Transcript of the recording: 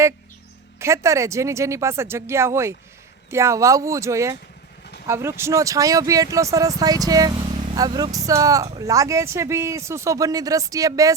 ખેતરે જેની જેની પાસે જગ્યા હોય ત્યાં વાવવું જોઈએ. આ વૃક્ષનો છાંયો બી એટલો સરસ થાય છે. આ વૃક્ષ લાગે છે બી સુશોભનની દ્રષ્ટિએ બેસ્ટ.